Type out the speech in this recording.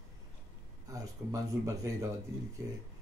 عرض کنم منظور به غیر عادی که.